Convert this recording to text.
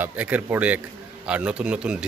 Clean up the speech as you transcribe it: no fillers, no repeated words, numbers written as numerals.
একের পর এক আর নতুন নতুন।